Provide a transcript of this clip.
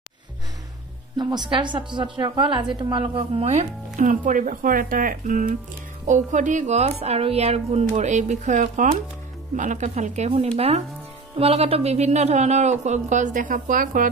নমস্কাৰ ছাত্ৰ ছাত্ৰীসকল, আজি তোমালোকক মই পৰিৱেশৰ এটা ঔষধি গছ আৰু ইয়াৰ গুণবোৰ এই বিষয়ে ক'ম। তোমালোকে ভালকৈ শুনিবা। তোমালোকেতো বিভিন্ন ধৰণৰ গছ দেখা পোৱা ঘৰত।